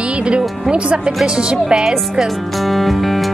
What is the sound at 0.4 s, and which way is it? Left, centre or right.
Speech, right.